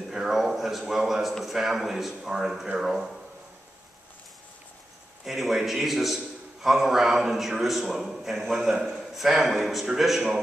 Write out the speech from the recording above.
Peril as well as the families are in peril. Anyway, Jesus hung around in Jerusalem, and when the family, it was traditional.